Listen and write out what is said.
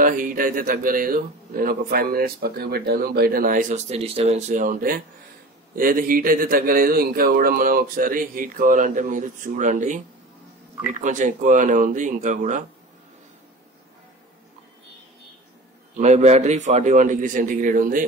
Heat అయితే తగ్గలేదు. నేను ఒక 5 minutes పక్కకు పెట్టాను, బయట నాయిస్ వస్తే డిస్టర్బెన్స్గా ఉంటే. ఏది హీట్ అయితే తగ్గలేదు. ఇంకా కూడా మనం ఒకసారి హీట్ కావాలంటే మీరు చూడండి, హీట్ కొంచెం ఎక్కువగానే ఉంది ఇంకా కూడా. My battery 41 degree centigrade ఉంది.